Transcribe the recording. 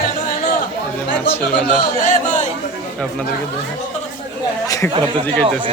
এই যে মাছের বাজার আপনাদেরকে দেখা কত জিগাইতেছে।